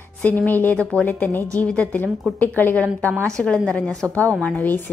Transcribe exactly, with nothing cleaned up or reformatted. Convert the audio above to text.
സിനിമയിലേതുപോലെ തന്നെ ജീവിതത്തിലും കുട്ടിക്കളികളും തമാശകളും നിറഞ്ഞ സ്വഭാവമാണ് ബേസിൽ.